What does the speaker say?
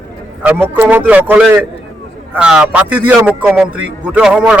আৰু মুখ্যমন্ত্ৰী অকলে পাতি দিয়া মুখ্যমন্ত্ৰী, গোটেই অসমৰ।